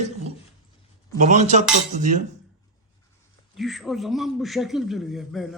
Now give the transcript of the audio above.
Baban çatlattı diyor. Diş o zaman bu şekil duruyor böyle.